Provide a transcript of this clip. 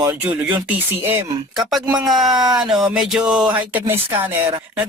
Module, yung TCM. Kapag mga medyo high-tech na scanner, na